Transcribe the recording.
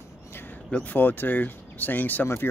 Look forward to seeing some of your